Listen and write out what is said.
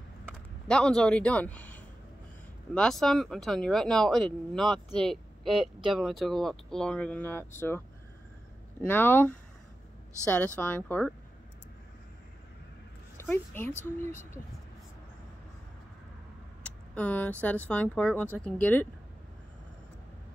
That one's already done. Last time, I'm telling you right now, it did not take, it definitely took a lot longer than that. So now, satisfying part. Do I have ants on me or something? Satisfying part once I can get it.